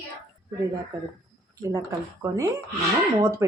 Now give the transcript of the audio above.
ఇప్పుడు ఇలా కలుపుకొని మనం మూత.